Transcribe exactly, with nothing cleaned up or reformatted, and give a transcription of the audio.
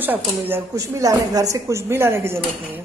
आपको मिल जाएगा, कुछ भी लाने घर से कुछ भी लाने की जरूरत नहीं है।